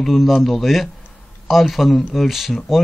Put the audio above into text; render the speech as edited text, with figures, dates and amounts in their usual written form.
Olduğundan dolayı alfanın ölçüsünü